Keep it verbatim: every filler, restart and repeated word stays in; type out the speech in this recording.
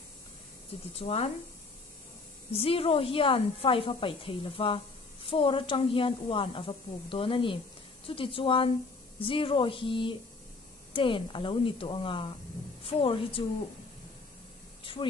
Chuti chuan zero hian five a paih thei lova, four atang hian one a va puk dawn a ni. Chuti chuan zero hi ten a lo ni tawh anga, four hi chu three.